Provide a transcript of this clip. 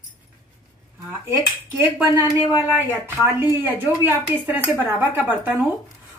हाँ, एक केक बनाने वाला या थाली या जो भी आपके इस तरह से बराबर का बर्तन हो।